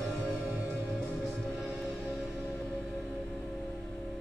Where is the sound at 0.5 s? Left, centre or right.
Right.